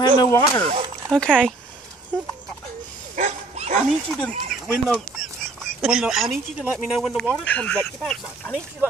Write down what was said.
I have no water. Okay. I need you to I need you to let me know when the water comes up. Get back. I need you to let